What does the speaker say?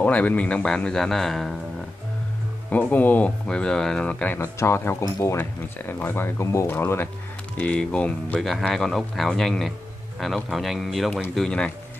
Mẫu này bên mình đang bán với giá là mẫu combo. Bây giờ cái này nó cho theo combo này, mình sẽ nói qua cái combo của nó luôn này. Thì gồm với cả hai con ốc tháo nhanh này, hai con ốc tháo nhanh inox 104 như này.